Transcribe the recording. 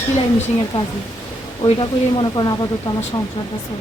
সেলাই মেশিনের কাজে, ওইটা করেই মনে করেন আপাতত আমার সংসারটা চলে।